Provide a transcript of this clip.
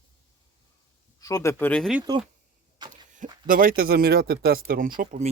Що де перегріто? Давайте заміряти тестером, що поміняти.